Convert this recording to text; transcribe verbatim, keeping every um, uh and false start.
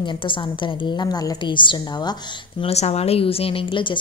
ഇങ്ങനത്തെ സാധനത്തിനെല്ലാം നല്ല ടേസ്റ്റ് ഉണ്ടാവുക. നിങ്ങൾ സവാള യൂസ് ചെയ്യണമെങ്കിൽ ജസ്റ്റ്.